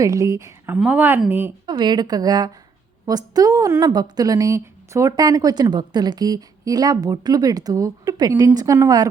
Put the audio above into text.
వెళ్ళి అమ్మవారిని వేడుకగా వస్తూ ఉన్న భక్తులని, చూడటానికి వచ్చిన భక్తులకి ఇలా బొట్లు పెడుతూ పెట్టించుకున్న వారు.